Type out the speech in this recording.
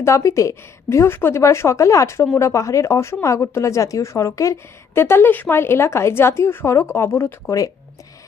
দাবিতে বৃহস্পতিবার সকালে 18 মুড়া পাহাড়ের অসম আগরতলা জাতীয় সড়কের 43 মাইল এলাকায় জাতীয় সড়ক অবরোধ করে।